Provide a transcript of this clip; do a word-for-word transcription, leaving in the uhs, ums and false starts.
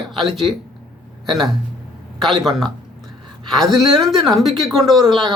அழித்து என்ன காலி பண்ணான். அதிலிருந்து நம்பிக்கை கொண்டவர்களாக.